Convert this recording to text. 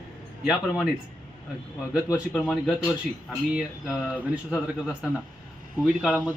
याप्रमाणेच गतवर्षीप्रमाणे गतवर्षी आम्ही गणेशोत्सव साजरा करत असताना कोविड काळामध्ये.